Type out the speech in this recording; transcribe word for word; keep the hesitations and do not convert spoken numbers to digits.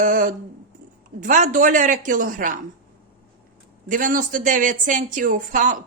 два доляри кілограм. дев'яносто дев'ять центів.